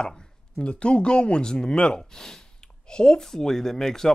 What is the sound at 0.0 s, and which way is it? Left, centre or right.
Speech, left.